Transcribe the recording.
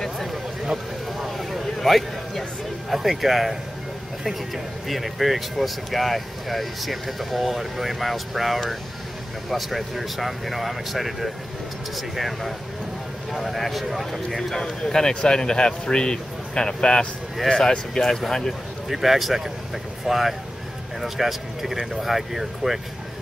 Nope. Mike? Yes. I think he can be a very explosive guy. You see him hit the hole at a million miles per hour, bust right through. So I'm excited to see him in action when it comes game time. Kind of exciting to have three kind of fast, decisive guys behind you. Three backs that can fly, and those guys can kick it into a high gear quick.